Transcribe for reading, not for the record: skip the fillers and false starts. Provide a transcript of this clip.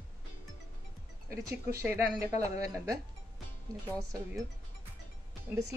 ഒരു ചിക്കു ഷെയ്ഡാണ് ഇതിന്റെ കളർ വരുന്നത്. പിന്നെ ക്ലോസർ വ്യൂ. ഇതിന്റെ.